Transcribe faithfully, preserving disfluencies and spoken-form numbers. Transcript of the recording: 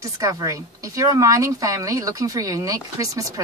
Discovery. If you're a mining family looking for a unique Christmas present,